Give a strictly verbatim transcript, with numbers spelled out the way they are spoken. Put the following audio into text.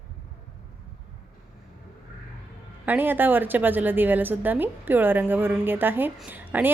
आणि आता वरच्या बाजूला दिव्याला सुद्धा मी पिवळा रंग भरून घेत आहे. आणि.